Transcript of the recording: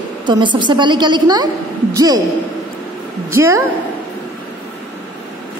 तो हमें सबसे पहले क्या लिखना है? जे। ज।